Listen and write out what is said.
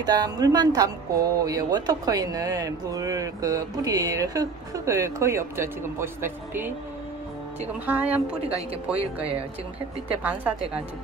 일단 물만 담고 워터코인을 물 그 뿌리를 흙을 거의 없죠. 지금 보시다시피 지금 하얀 뿌리가 이게 보일 거예요. 지금 햇빛에 반사돼 가지고.